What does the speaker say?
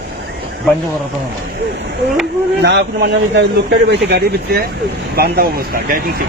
না, কোনো মানে লোকটারে পাইছে গাড়ির ভিতরে বান্ধা অবস্থা, ড্রাইভিং সিট।